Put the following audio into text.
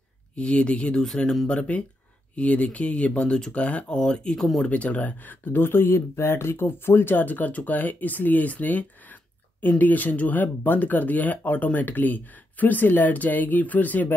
ये देखिए दूसरे नंबर पे, ये देखिए ये बंद हो चुका है और इको मोड पे चल रहा है। तो दोस्तों ये बैटरी को फुल चार्ज कर चुका है, इसलिए इसने इंडिकेशन जो है बंद कर दिया है ऑटोमेटिकली। फिर से लाइट जाएगी, फिर से।